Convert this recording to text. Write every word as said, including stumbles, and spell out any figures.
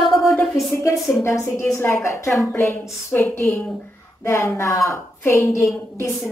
Talk about the physical symptoms, it is like trembling, sweating, then uh, fainting, dizziness.